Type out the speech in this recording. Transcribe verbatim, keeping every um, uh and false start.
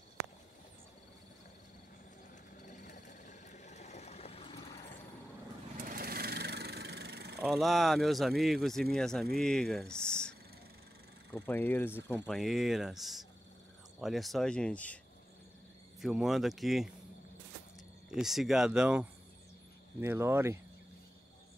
Olá, meus amigos e minhas amigas, companheiros e companheiras. Olha só, gente, filmando aqui esse gadão Nelore.